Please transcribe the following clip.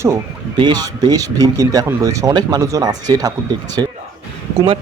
বেশ বেশ ভিড় কিন্তু এখন রয়েছে, অনেক মানুষজন আসছে, ঠাকুর দেখছে। কুমার।